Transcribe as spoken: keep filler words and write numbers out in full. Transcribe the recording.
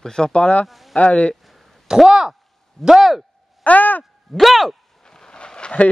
Préfère par là? Allez. trois, deux, un, go!